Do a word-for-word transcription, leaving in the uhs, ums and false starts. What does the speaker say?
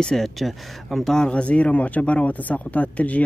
أمطار غزيرة معتبرة وتساقطات ثلجية.